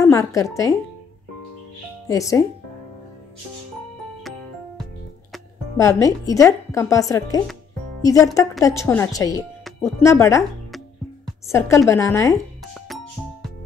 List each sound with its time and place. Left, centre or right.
0.0 s a woman's voice: centre
2.0 s speech: centre
5.3 s speech: centre
12.8 s music: centre